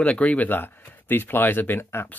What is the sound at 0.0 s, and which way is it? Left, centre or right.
Speech, left.